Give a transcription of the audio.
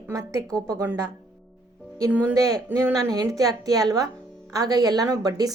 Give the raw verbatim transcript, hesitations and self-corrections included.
ಮತ್ತೆ ಕೋಪಗೊಂಡ. ಇನ್ನು ಮುಂದೆ ನೀವು ನನ್ನ ಹೆಂಡತಿ ಆಗ್ತೀಯ ಅಲ್ವಾ? ಆಗ ಎಲ್ಲನೂ ಬಡ್ಡಿ.